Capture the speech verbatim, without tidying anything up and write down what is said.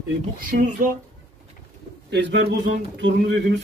E, bu kuşumuz da Ezber Bozan torunu dediğimiz.